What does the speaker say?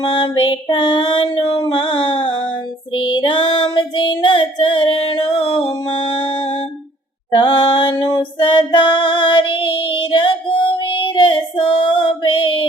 બેઠા હનુમાન શ્રી રામજીના ચરણોમાં. ધનુષ ધારી રઘુવીર શોભે.